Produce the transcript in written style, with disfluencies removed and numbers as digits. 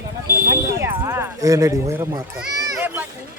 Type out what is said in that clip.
7 அடி உயரமாக இருக்கார்.